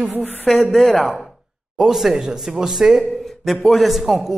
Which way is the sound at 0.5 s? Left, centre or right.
Centre.